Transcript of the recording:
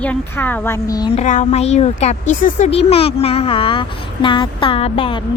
ยนต์ค่ะวันนี้เรามาอยู่กับ Isuzu D-Max นะคะ หน้าตาแบบ